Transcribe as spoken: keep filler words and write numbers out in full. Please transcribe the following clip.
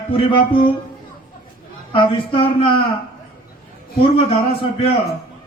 પુરી બાપુ, આ વિસ્તારના પૂર્વ ધારાસભ્ય.